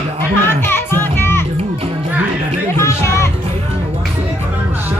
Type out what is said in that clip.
แกะพ่อแกะ